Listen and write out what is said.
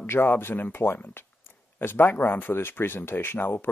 Jobs and employment. As background for this presentation, I will